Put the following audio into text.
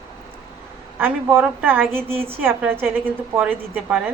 আমি বরফটা আগে দিয়েছি, আপনারা চাইলে কিন্তু পরে দিতে পারেন।